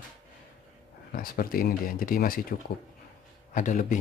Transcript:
Nah, seperti ini dia. Jadi masih cukup, ada lebih.